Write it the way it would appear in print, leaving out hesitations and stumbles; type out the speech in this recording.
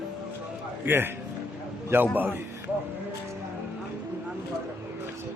ကဲရောက်ပါပြီ။